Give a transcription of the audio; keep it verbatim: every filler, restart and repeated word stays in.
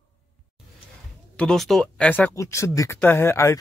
तो दोस्तों ऐसा कुछ दिखता है आई।